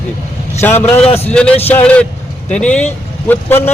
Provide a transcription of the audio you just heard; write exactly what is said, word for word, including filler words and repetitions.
शामराज असलेले शाळेत त्यांनी उत्पन्न.